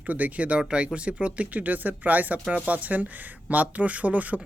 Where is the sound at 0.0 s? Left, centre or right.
Right.